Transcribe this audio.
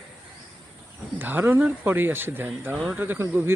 ধারণার পরেই আসে ধ্যান। ধারণাটা যখন গভীর।